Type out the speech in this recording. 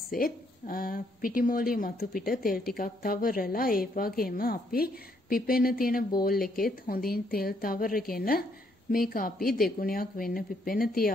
පස්සෙත් පිටි මෝලිය මතු පිට තෙල් ටිකක් තවරලා ඒ වගේම අපි පිපෙන්න තියෙන බෝල් එකෙත් හොඳින් තෙල් තවරගෙන මේක අපි දෙගුණයක් වෙන්න පිපෙන්න තියා.